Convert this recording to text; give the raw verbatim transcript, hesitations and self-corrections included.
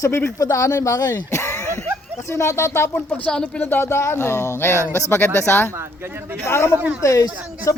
Sa bibig padaan ay bakay. Kasi natatapon pag sa ano pinadadaan eh. Oh, ngayon, mas maganda sa Para mabuntis, sa